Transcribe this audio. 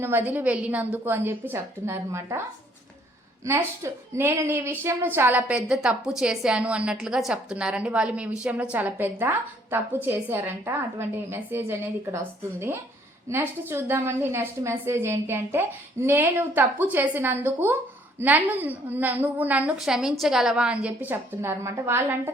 వదిలి వెళ్ళినందుకు అని చెప్పి చెప్తున్నారు అనమాట. నెక్స్ట్, నేను నీ విషయంలో చాలా పెద్ద తప్పు చేశాను అన్నట్లుగా చెప్తున్నారండి. వాళ్ళు మీ విషయంలో చాలా పెద్ద తప్పు చేశారంట. అటువంటి మెసేజ్ అనేది ఇక్కడ వస్తుంది. నెక్స్ట్ చూద్దామండి. నెక్స్ట్ మెసేజ్ ఏంటి అంటే, నేను తప్పు చేసినందుకు నువ్వు నన్ను క్షమించగలవా అని చెప్పి చెప్తున్నారు అనమాట. వాళ్ళంట.